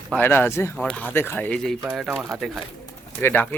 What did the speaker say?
পায়রা আছে আমার হাতে খায়, এই যে এই পায়রাটা আমার হাতে খায়, একে ডাকলে।